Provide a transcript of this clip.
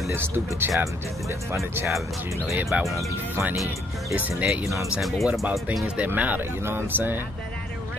Little stupid challenges, the little funny challenges, you know, everybody wanna be funny, this and that, you know what I'm saying? But what about things that matter, you know what I'm saying?